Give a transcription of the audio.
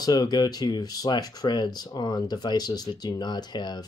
Also go to /creds on devices that do not have